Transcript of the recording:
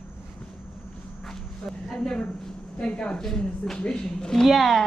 I've never, thank God, been in this situation. But Yeah.